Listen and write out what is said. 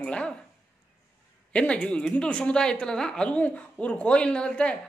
என்ன இந்து சமுதாயத்தில் தான், அதுவும் ஒரு கோயில் நிலத்தை.